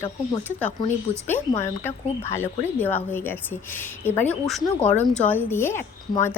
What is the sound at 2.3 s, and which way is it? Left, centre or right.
Speech, centre.